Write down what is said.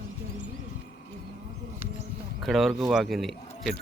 ఇక్కడ వరకు పాకింది చెట్టు.